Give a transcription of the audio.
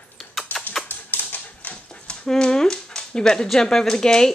You about to jump over the gate?